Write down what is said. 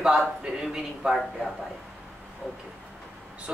बाद remaining part पे आप आए। ओके।